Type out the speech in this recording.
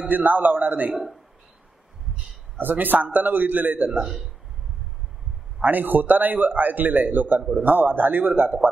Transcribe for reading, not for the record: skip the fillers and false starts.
जे नाव लावणार नाही, असं मी सांगताना बघितलेलं आहे त्यांना आणि होतानाही ऐकलेलं आहे लोकांकडून. हो, झाली बरं का आता.